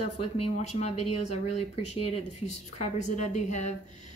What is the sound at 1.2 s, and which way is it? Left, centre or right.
A woman's voice, left.